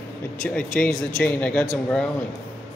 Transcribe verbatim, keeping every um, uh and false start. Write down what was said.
I, ch- I changed the chain. I got some growling.